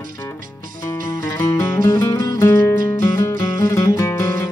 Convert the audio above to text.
(no speech)